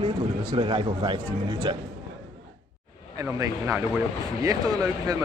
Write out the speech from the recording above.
Door de wisselerij van 15 minuten. En dan denk je, nou, dan word je ook gefouilleerd door een leuke vent. Maar